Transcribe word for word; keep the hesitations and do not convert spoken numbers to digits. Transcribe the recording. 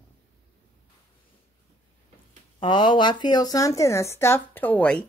Oh, I feel something, a stuffed toy.